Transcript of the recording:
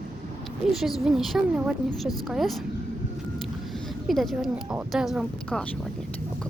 Już jest wyniesione, ładnie wszystko jest. Widać ładnie. O, teraz wam pokażę ładnie tego.